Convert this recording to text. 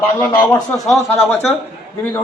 বাংলা নববর্ষ সহ সারা বছর বিভিন্ন।